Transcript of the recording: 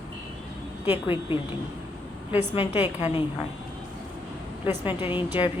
টেকউইক building. প্লেসমেন্টটা এখানেই হয়। প্লেসমেন্টের interview.